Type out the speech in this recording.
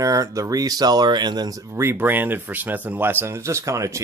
The reseller, and then rebranded for Smith & Wesson. It's just kind of cheap.